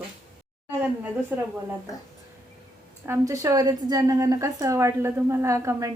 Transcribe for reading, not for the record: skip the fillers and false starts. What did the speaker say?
जनगण दुसरं बोला. तर आमच्या शौर्याचं जनगण कसं वाटलं तुम्हाला कमेंट.